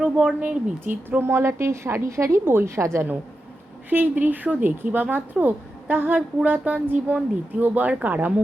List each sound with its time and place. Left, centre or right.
0.0 s speech: right
1.2 s a woman's voice: right
2.4 s a woman's voice: right
2.6 s a woman's voice: right
3.8 s a woman's voice: right